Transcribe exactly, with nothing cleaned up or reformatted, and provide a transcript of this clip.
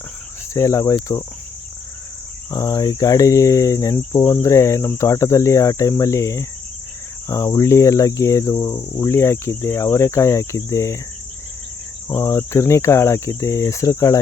Sale ಆಗೋಯಿತು. ಈ ಗಾಡಿ ನೆನಪು ಅಂದರೆ ನಮ್ಮ ತೋಟದಲ್ಲಿ ಆ ಟೈಮಲ್ಲಿ ಹುಳ್ಳಿ ಎಲ್ಲ ಗೇದು ಹುಳ್ಳಿ ಹಾಕಿದ್ದೆ, ಅವರೆಕಾಯಿ ಹಾಕಿದ್ದೆ, ತಿರ್ನಿಕಾಳು ಹಾಕಿದ್ದೆ, ಹೆಸ್ರು ಕಾಳು.